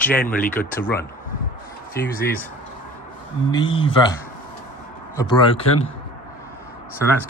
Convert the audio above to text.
Generally good to run. Fuses, neither are broken, so that's